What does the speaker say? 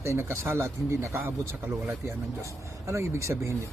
Ay nagkasala at hindi nakaabot sa kaluwalhatian ng Diyos. Anong ibig sabihin nito?